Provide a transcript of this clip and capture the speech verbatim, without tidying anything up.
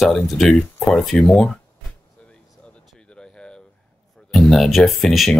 Starting to do quite a few more. So these other two that I have for the And uh, Jeff finishing.